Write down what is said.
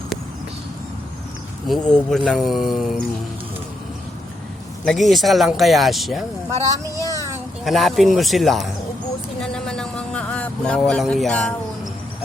Umuubos ng... Nag-iisa lang kaya siya. Marami yan. Tingnan Hanapin mo sila. Uubusin na naman ng mga bulaklak Mga walang at yan. dahon.